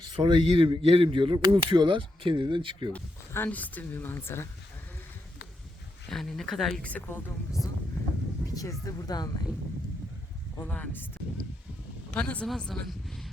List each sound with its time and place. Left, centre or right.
0.2 s speech: right
3.3 s speech: left
6.1 s speech: centre
8.5 s speech: left
10.6 s speech: left
12.1 s speech: centre